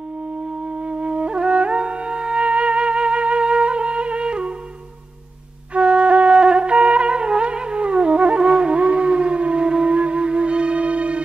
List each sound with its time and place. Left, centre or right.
0.8 s music: right
5.8 s music: right